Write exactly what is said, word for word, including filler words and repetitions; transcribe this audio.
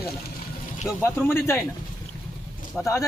झाला तो बाथरूममध्येच जाईना. आता.